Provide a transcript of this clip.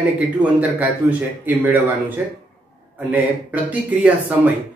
અને કેટલું અંતર કાપ્યું છે એ મેળવવાનું છે અને પ્રતિક્રિયા સમય.